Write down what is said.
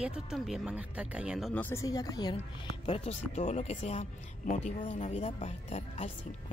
Y estos también van a estar cayendo, no sé si ya cayeron, pero esto sí, todo lo que sea motivo de Navidad va a estar al 50.